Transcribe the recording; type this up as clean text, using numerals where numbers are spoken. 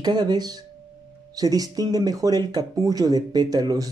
Cada vez se distingue mejor el capullo de pétalos.